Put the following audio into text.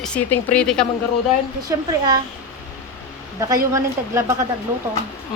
Sitting pretty ka man garuden. Siyempre, ah. Dakayo manen ti aglaba kada agluto.